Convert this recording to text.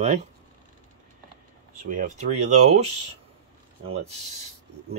Anyway, so we have three of those. Now let's